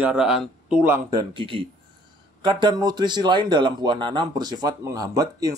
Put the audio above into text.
Pemeliharaan tulang dan gigi. Kadar nutrisi lain dalam buah nanam bersifat menghambat.